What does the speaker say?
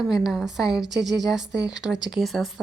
आहे ना, साईडचे जे जास्त एक्स्ट्राचे केस असतात.